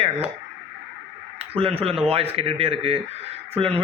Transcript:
எண்ணம். Full and full அந்த voice கேட்டுக்கிட்டே இருக்குது. Full and.